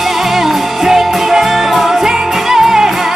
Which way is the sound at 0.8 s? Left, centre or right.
Centre.